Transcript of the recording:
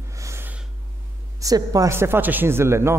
Se face și în zilele.